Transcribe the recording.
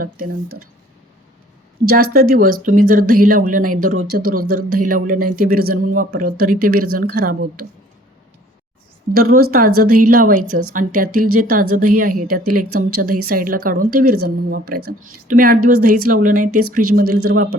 लागते नंतर. जास्त दिवस तुम्ही जर दही लावलं नाही, दररोजच्या दररोज जर दही लावलं नाही, ते विरजण म्हणून वापरलं तरी ते विरजण खराब होतं. दररोज ताजं दही लावायचंच आणि त्यातील जे ताजं दही आहे त्यातील एक चमचा दही साईडला काढून ते विरजण म्हणून वापरायचं. तुम्ही 8 दिवस दहीच लावलं नाही, तेच फ्रीजमधील जर वापरलं.